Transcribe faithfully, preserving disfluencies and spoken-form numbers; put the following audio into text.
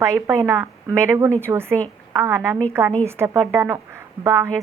పై పైన మెరుగుని చూసి ఆ అనామికాని ఇష్టపడ్డాను. బాహ్య.